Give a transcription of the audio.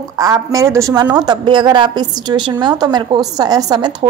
आप मेरे दुश्मन हो तब भी अगर आप इस सिचुएशन में हो तो मेरे को उस समय थोड़ा।